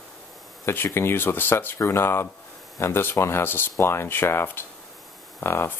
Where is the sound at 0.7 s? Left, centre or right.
Left.